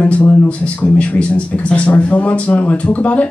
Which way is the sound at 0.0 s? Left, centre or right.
Left.